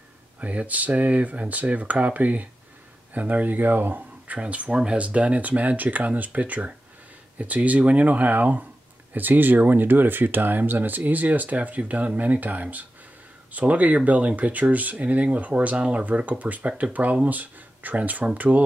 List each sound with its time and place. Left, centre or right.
0.4 s speech: right